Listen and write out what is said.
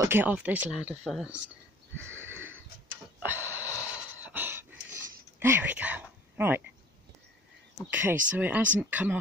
Get off this ladder first. There we go. Right. Okay, so it hasn't come off.